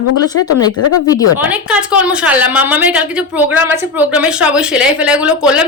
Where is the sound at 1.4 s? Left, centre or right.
Centre.